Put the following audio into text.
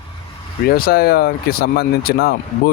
వ్యవసాయానికి సంబంధించిన భూ.